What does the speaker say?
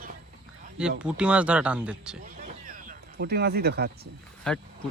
এই পুঁটি মাছ ধরা টান দিচ্ছে। পুঁটি মাছই তো খাচ্ছে। হ্যাঁ।